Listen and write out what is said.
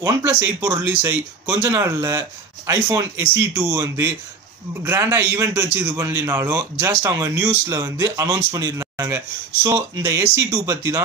OnePlus 8 Pro release ஆகி கொஞ்ச நாளில் iPhone SE 2 வந்து கிராண்டாக ஈவெண்ட் வச்சு இது பண்ணலினாலும் ஜஸ்ட் அவங்க நியூஸில் வந்து அனௌன்ஸ் பண்ணியிருந்தாங்க. ஸோ இந்த SE 2 பற்றி தான்.